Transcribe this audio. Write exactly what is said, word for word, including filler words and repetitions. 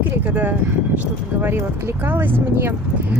Когда что-то говорил, откликалось мне.